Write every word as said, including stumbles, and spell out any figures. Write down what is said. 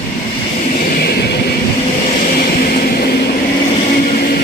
(no speech)